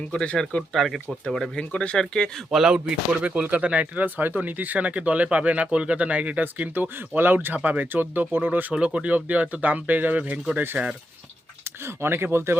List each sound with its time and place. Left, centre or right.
0.1 s speech: centre
2.5 s speech: centre
3.2 s speech: right
8.7 s speech: centre
12.0 s speech: right